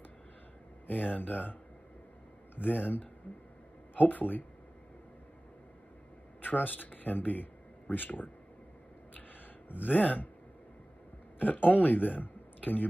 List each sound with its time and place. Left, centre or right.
1.1 s speech: left
2.5 s speech: left
6.4 s speech: left
9.7 s speech: left
9.9 s speech: left
11.3 s speech: left